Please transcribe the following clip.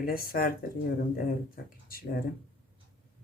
Böyle sardırıyorum değerli takipçilerim.